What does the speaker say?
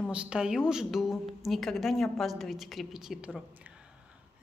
Стою, жду. Никогда не опаздывайте к репетитору.